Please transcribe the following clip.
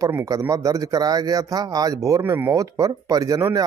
पर मुकदमा दर्ज कराया गया था। आज भोर में मौत पर परिजनों ने